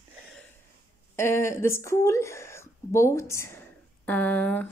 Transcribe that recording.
The school bought a